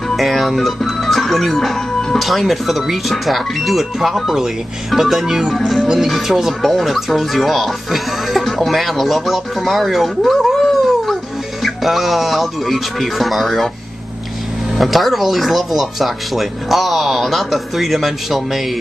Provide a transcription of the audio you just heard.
And when you time it for the reach attack, you do it properly, but then when he throws a bone, it throws you off. Oh man, a level up for Mario! Woohoo! I'll do HP for Mario. I'm tired of all these level ups, actually. Oh, not the three-dimensional maze.